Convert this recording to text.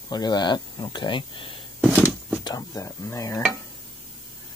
Look at that. Okay. Dump that in there.